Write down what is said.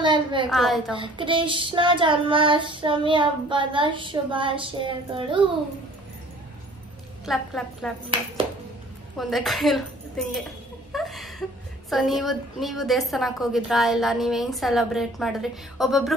ಆಯ್ತು. ಕೃಷ್ಣ ಜನ್ಮಾಷ್ಟಮಿ ಹಬ್ಬದ ಶುಭಾಶಯಗಳು. Clap clap clap clap. ಒಂದೇ ಕೈಯಲ್ಲಿ ಹಿಂಗೆ. ಸೊ ನೀವು ದೇವಸ್ಥಾನಕ್ಕೆ ಹೋಗಿದ್ರಾ ಇಲ್ಲ ನೀವು ಹೆಂಗೆ ಸೆಲೆಬ್ರೇಟ್ ಮಾಡಿದ್ರಿ? ಒಬ್ಬೊಬ್ರು.